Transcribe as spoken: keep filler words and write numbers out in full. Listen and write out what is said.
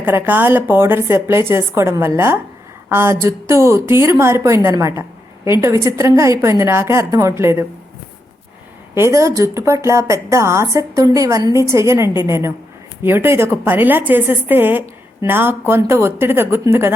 రకరకాల powders apply చేసుకోవడం వల్ల ఆ జుట్టు తీరు మారిపోయిందనమాట. ఏంటో విచిత్రంగా అయిపోయింది, నాకే అర్థం అవట్లేదు. ఏదో జుట్టు పట్ల పెద్ద ఆసక్తి ఉండి ఇవన్నీ చెయ్యనండి నేను. ఏమిటో ఇది ఒక పనిలా చేసేస్తే నాకు కొంత ఒత్తిడి తగ్గుతుంది కదా.